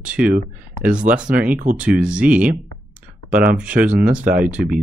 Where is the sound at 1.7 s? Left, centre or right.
Centre.